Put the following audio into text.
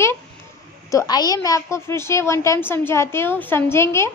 तो आइए मैं आपको फिर से वन टाइम समझाती हूँ, समझेंगे।